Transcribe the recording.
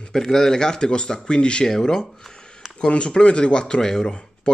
Per gradare le carte costa 15 euro con un supplemento di 4 euro.